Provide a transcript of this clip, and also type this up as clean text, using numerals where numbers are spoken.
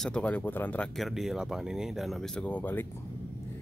Satu kali putaran terakhir di lapangan ini dan habis itu gue mau balik.